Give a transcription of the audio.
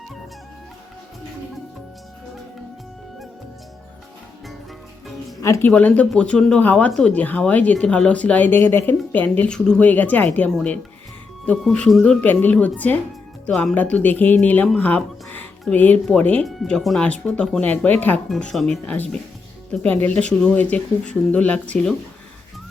আর কি বলেন তো, প্রচণ্ড হাওয়া তো, যে হাওয়ায় যেতে ভালো লাগছিলো। এই দেখে দেখেন প্যান্ডেল শুরু হয়ে গেছে আইটিআই মোড়ের। তো খুব সুন্দর প্যান্ডেল হচ্ছে। তো আমরা তো দেখেই নিলাম হাফ। তো এরপরে যখন আসবো তখন একবারে ঠাকুর সমেত আসবে। তো প্যান্ডেলটা শুরু হয়েছে, খুব সুন্দর লাগছিল।